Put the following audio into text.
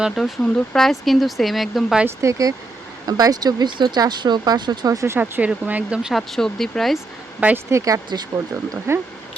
কালারটাও সুন্দর, প্রাইস কিন্তু সেম একদম 22 থেকে 22, 2400, 400, 500, 600, 700 এরকম, একদম 700 অবধি প্রাইস, 22 থেকে 38 পর্যন্ত। হ্যাঁ।